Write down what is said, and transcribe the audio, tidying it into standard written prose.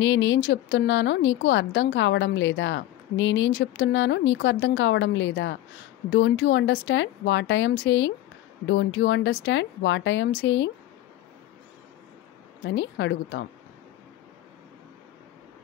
నేనేం చెప్తున్నానో నీకు అర్థం కావడం లేదా? నేనేం చెప్తున్నానో నీకు అర్థం కావడం లేదా? Don't you understand what I'm saying? Don't you understand what I'm saying అని అడుగుతాం.